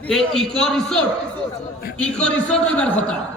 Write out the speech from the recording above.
এই eco resort, eco resort অইবার কথা।